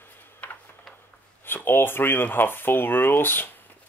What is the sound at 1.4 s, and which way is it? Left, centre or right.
Speech, left.